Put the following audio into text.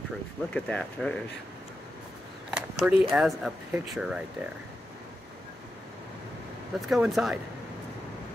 Proof. Look at that. Pretty as a picture right there. Let's go inside.